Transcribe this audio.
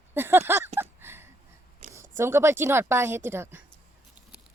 สมกับเพิ่นกินฮอดปลาเฮ็ดอยู่ดอก